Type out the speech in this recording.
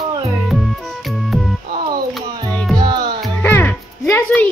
Oh my god. Huh, that's what you